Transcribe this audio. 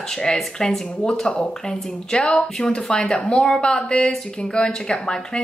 Such as cleansing water or cleansing gel. If you want to find out more about this, you can go and check out my